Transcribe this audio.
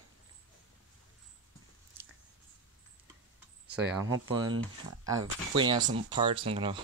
So yeah, I'm hoping, I'm waiting on some parts. I'm gonna